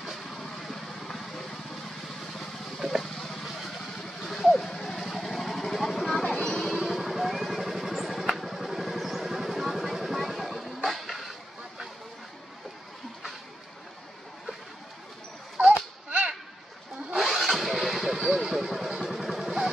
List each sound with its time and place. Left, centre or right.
0.0 s vehicle: centre
3.0 s vehicle: centre
4.2 s a sound: centre
4.8 s vehicle: centre
6.8 s vehicle: centre
15.6 s a sound: right
17.2 s vehicle: centre
18.9 s vehicle: centre